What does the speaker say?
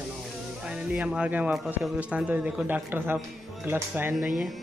Finally हम आ गए वापस कब्रिस्तान। तो देखो डॉक्टर साहब ग्लव्स पहन नहीं है।